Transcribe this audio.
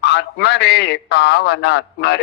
ಆತ್ಮರೇ ಪಾವನಾತ್ಮರೇ.